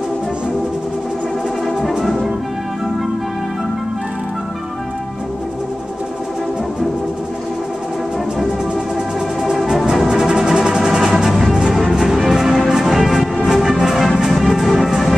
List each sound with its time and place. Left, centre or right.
1.7 s music: centre
10.0 s music: centre